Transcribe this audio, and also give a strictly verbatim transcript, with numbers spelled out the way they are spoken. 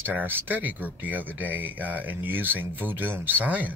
At our study group the other day uh, in using voodoo and science.